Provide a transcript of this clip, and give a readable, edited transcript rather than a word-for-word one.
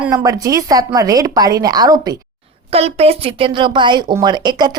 Number G7માં red પાડીને આરોપી કલ્પેશ જીતેન્દ્રભાઈ, ઉંમર 31.